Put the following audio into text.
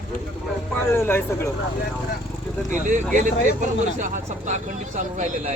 पाळलेलं आहे सगळं. गेले गेले 53 वर्ष हा सप्ताह अखंडित चालू राहिलेला आहे.